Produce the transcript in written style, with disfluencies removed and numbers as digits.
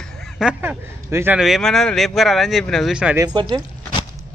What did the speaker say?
చూసినా నువ్వేమన్నా లేపుకరా అని చెప్పినా, చూసినా లేపుకొచ్చి.